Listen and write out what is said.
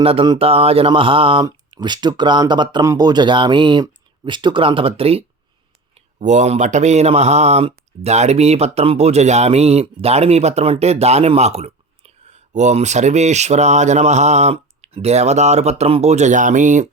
దంతాయ నమః. విష్ణుక్రాంతపత్రం పూజయామి. విష్ణుక్రాంతపత్రి. ఓం వటవే నమః. దాడిమీపత్రం పూజయామి. దాడిమీపత్రం అంటే దానిమ్మాకులు. ఓం సర్వేశ్వరాయ నమః. దేవదారుపత్రం పూజయామి.